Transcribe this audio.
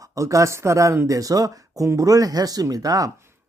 어가스타라는 데서 공부를 했습니다.